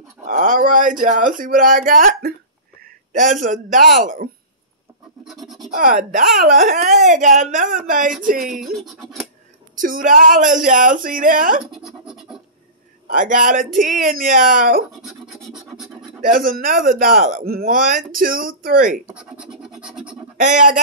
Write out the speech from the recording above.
All right, y'all. See what I got? That's $1. $1. Hey, I got another 19. $2, y'all see that? I got a 10, y'all. That's another dollar. 1, 2, 3. Hey, I got